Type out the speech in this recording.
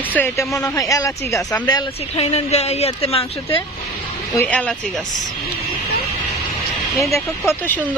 এটা মনে হয় এলাচি গাছ, আমরা এলাচি খাই না ইয়াতে মাংসতে, ওই এলাচি গাছ। এই দেখো কত সুন্দর।